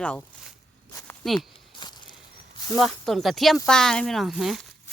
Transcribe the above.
เรา นี่ เห็นบ่ต้นกระเทียมป่าไหมพี่น้องฮะ